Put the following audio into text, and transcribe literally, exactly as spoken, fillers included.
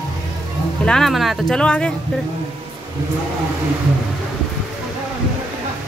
खिलाना मना है तो चलो आगे फिर।